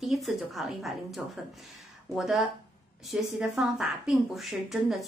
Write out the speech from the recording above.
第一次就考了109分。我的学习的方法并不是真的。